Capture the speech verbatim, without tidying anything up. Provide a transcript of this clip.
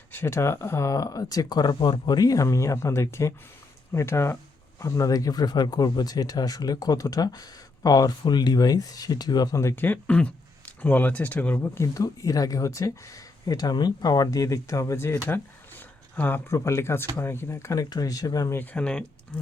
সেটা চেক করার পরপরই আমি আপনাদেরকে এটা আপনাদেরকে প্রেফার করব যে এটা আসলে কতটা পাওয়ারফুল ডিভাইস, সেটিও আপনাদেরকে বলার চেষ্টা করব। কিন্তু এর আগে হচ্ছে এটা আমি পাওয়ার দিয়ে দেখতে হবে যে এটা প্রপারলি কাজ করে কিনা। কানেক্টর হিসেবে আমি এখানে।